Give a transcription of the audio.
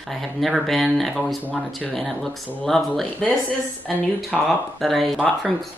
I have never been, I've always wanted to, and it looks lovely. This is a new top that I bought from